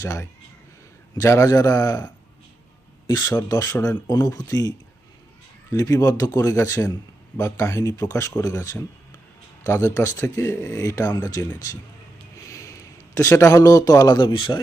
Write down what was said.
যায়। যারা যারা ঈশ্বর দর্শনের অনুভূতি লিপিবদ্ধ করে গেছেন বা কাহিনী প্রকাশ করে গেছেন, তাদের কাছ থেকে এটা আমরা জেনেছি। তো সেটা হলো তো আলাদা বিষয়।